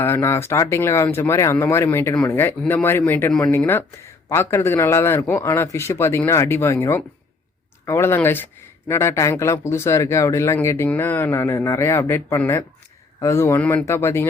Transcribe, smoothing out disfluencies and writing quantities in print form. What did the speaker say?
நான் ஸ்டார்டிங்கில் காமிச்ச மாதிரி அந்த மாதிரி மெயின்டைன் பண்ணுங்கள். இந்த மாதிரி மெயின்டைன் பண்ணிங்கன்னா பார்க்குறதுக்கு நல்லா தான் இருக்கும். ஆனால் ஃபிஷ்ஷு பார்த்தீங்கன்னா அடி வாங்கிரும். அவ்வளோதான் கைஸ். என்னடா டேங்க்கெல்லாம் புதுசாக இருக்குது அப்படின்லாம் கேட்டிங்கன்னா, நான் நிறையா அப்டேட் பண்ணேன். அதாவது 1 மந்த்தாக பார்த்தீங்கன்னா.